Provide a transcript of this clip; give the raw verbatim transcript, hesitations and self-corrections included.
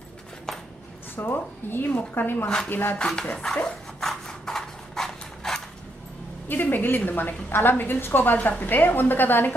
So ఈ ముక్కని మనం ఇలా తీసేస్తే ఇది మిగిలింది మనకి. అలా మిగిల్చుకోవాలి తప్పితే ఉంది కదా అని.